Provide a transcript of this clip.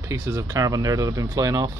Pieces of carbon there that have been flying off.